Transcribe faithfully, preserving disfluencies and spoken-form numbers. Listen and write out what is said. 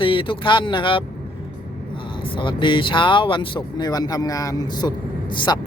ทุกท่านนะครับ อ่าสวัสดีเช้าวันศุกร์ในวันทำงานสุดสัป